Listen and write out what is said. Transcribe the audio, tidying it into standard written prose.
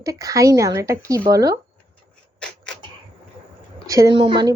এটা খাই না আমরা, এটা কি বলো? সেদিন মোমানি।